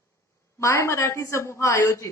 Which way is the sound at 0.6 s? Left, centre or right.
Left.